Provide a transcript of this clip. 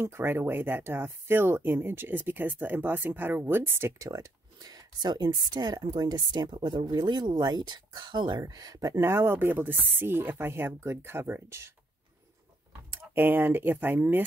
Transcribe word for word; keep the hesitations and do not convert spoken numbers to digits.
Right away, that uh, fill image is because the embossing powder would stick to it. So instead, I'm going to stamp it with a really light color, but now I'll be able to see if I have good coverage. And if I miss